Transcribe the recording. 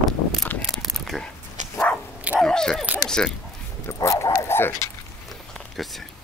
Good. No, sit. Sit. The butt. Sit. Good sit.